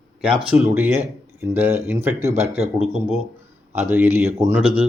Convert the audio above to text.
கேப்சூலுடைய இந்த infective bacteria கொடுக்கும்போது அது எலியை கொன்னுடுது.